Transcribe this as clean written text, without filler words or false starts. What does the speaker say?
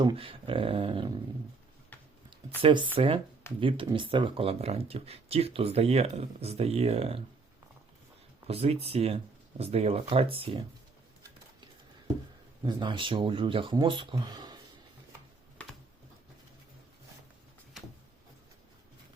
Це все від місцевих колаборантів. Ті, хто здає позиції, здає локації. Не знаю, що у людях в мозку.